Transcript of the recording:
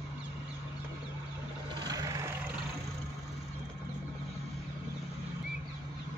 (no speech)